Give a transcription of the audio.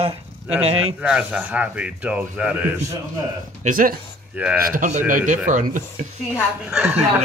That's a happy dog, that is. Is it? Yeah. Don't look no different. She happy.